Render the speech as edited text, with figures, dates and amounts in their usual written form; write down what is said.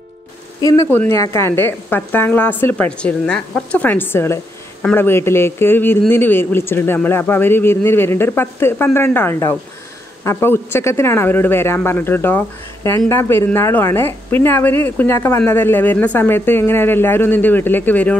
ഇന്ന് കുഞ്ഞാക്കാന്റെ 10ാം ക്ലാസ്സിൽ പഠിച്ചിരുന്ന കുറച്ച് ഫ്രണ്ട്സുകൾ നമ്മളെ വീട്ടിലേക്ക് ഒരു വിരുന്നിന് വിളിച്ചിട്ടുണ്ട് നമ്മൾ. അപ്പോൾ അവർ വിരുന്നിന് വരുന്നുണ്ട്, ഒരു 10-12 ആളുണ്ടാവും. അപ്പോൾ ഉച്ചക്കത്തിനാണ് അവരോട് വരാൻ പറഞ്ഞിട്ട് കേട്ടോ. രണ്ടാം പെരുന്നാളുമാണ്. പിന്നെ അവർ കുഞ്ഞാക്ക വന്നതല്ലേ, വരുന്ന സമയത്ത് എങ്ങനെയായാലും എല്ലാവരും നിന്റെ വീട്ടിലേക്ക് വരും.